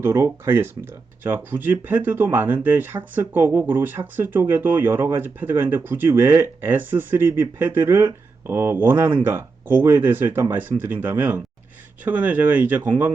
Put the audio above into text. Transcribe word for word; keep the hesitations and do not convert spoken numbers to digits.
보도록 하겠습니다. 자, 굳이 패드도 많은데 샥스 거고, 그리고 샥스 쪽에도 여러 가지 패드가 있는데 굳이 왜 에스 쓰리비 패드를 어, 원하는가, 그거에 대해서 일단 말씀드린다면, 최근에 제가 이제 건강